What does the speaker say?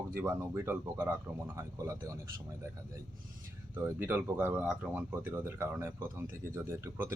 জীবাণু বিটল পোকার আক্রমণ হয় কলাতে অনেক সময় দেখা যায়। তো এই বিটল পোকার আক্রমণ প্রতিরোধের কারণে প্রথম থেকে যদি একটু।